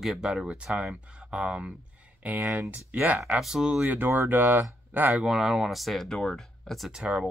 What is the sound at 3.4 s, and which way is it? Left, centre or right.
Speech, centre.